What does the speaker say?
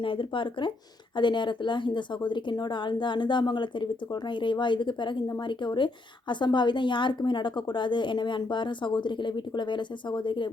நான் எதிர்பார்க்கிறேன். அதே நேரத்தில் இந்த சகோதரிக்கு என்னோட ஆழ்ந்த அனுதாபங்களை தெரிவித்துக் கொள்கிறேன். இறைவா, இதுக்கு பிறகு இந்த மாதிரிக்க ஒரு அசம்பாவிதம் யாருக்குமே நடக்கக்கூடாது. எனவே அன்பார சகோதரிகளை, வீட்டுக்குள்ளே வேலை செய்கிற சகோதரிகளை.